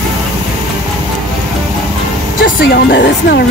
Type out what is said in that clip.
Just so y'all know, that's not a